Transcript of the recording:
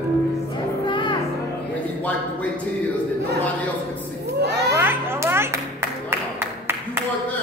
When he wiped away tears that nobody else could see. All right, all right. You weren't there.